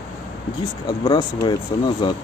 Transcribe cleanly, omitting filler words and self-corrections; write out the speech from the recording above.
Диск отбрасывается назад.